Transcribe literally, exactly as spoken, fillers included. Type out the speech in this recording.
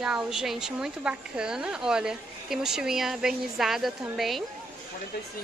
Legal, gente, muito bacana. Olha, tem mochilinha vernizada também. quarenta e cinco.